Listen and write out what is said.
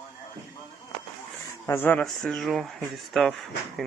А зараз сижу, дістав.